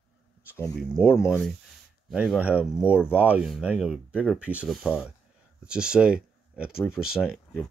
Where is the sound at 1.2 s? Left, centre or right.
Centre.